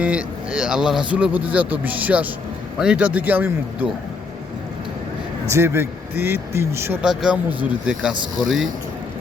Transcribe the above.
আল্লাহ রাসুলের প্রতি যে এত বিশ্বাস, মানে এটা দেখে আমি মুগ্ধ। যে ব্যক্তি 300 টাকা মজুরিতে কাজ করে।